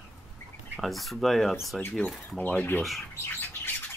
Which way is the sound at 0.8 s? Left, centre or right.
Centre.